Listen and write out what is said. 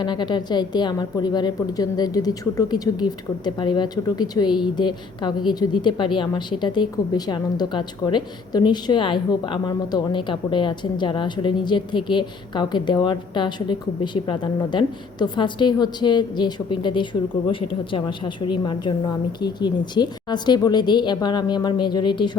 কেনাকাটার চাইতে আমার পরিবারের পরিজনদের যদি ছোট কিছু গিফট করতে পারি বা ছোট কিছু এই ঈদে কাউকে কিছু দিতে পারি, আমার সেটাতেই খুব বেশি আনন্দ কাজ করে। তো নিশ্চয়ই I hope আমার মতো অনেক আপুরাই আছেন যারা আসলে নিজের থেকে কাউকে দেওয়ারটা আসলে খুব বেশি প্রাধান্য দেন। তো ফার্স্টেই হচ্ছে যে শপিংটা দিয়ে শুরু করব সেটা হচ্ছে আমার শাশুড়ি মার জন্য আমি কী কী নিচ্ছি। ফার্স্টেই বলে দিই, এবার আমি আমার মেজরিটি।